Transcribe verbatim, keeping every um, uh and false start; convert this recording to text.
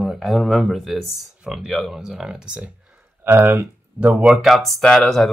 I don't remember this from the other ones, what I meant to say. Um, the workout status, I don't.